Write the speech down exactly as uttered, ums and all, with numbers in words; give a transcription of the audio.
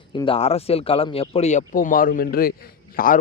இந்த அரசியல் களம் எப்படி எப்போ மாறும் என்று யாருக்கும்.